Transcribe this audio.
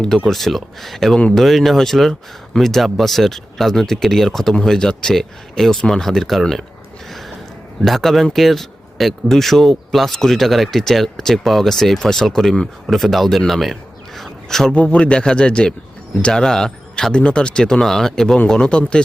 মুগ্ধ করছিল এবং ধরে নেওয়া হয়েছিল মির্জা আব্বাসের রাজনৈতিক ক্যারিয়ার খতম হয়ে যাচ্ছে এই ওসমান হাদির কারণে। ঢাকা ব্যাংকের 200+ কোটি টাকার একটি চেক পাওয়া গেছে এই ফয়সাল করিম ওরফে দাউদের নামে। সর্বোপরি দেখা যায় যে যারা স্বাধীনতার চেতনা এবং গণতন্ত্রের